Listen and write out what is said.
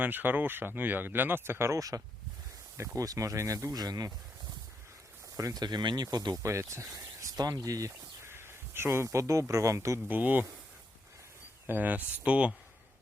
Менш хороша. Ну як, для нас це хороша, для когось може і не дуже. Ну, в принципі, мені подобається стан її. Що по добривам тут було 100.